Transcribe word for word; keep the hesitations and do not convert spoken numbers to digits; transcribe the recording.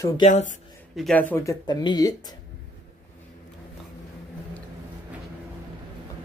Guess you guys will get the meat.